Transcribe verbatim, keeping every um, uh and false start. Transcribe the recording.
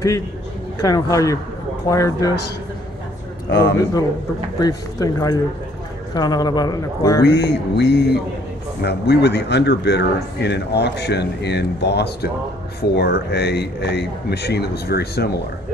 Pete, kind of how you acquired this? Um, little, little brief thing how you found out about it and acquired well, we, it. We, now, we were the underbidder in an auction in Boston for a, a machine that was very similar.